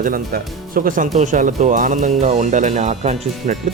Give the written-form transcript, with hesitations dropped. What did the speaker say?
ప్రజలంతా సుఖ సంతోషాలతో ఆనందంగా ఉండాలని ఆకాంక్షిస్తున్నట్లు.